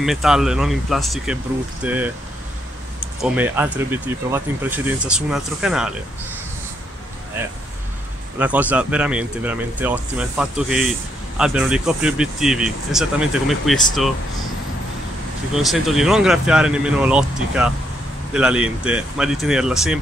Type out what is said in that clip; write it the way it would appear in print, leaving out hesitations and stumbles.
Metallo e non in plastiche brutte come altri obiettivi provati in precedenza su un altro canale. È una cosa veramente veramente ottima. Il fatto che abbiano dei copriobiettivi esattamente come questo ci consentono di non graffiare nemmeno l'ottica della lente, ma di tenerla sempre.